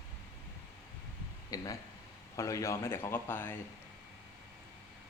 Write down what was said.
เห็นไหมพอเรายอมแล้วเดี๋ยวเขาก็ไป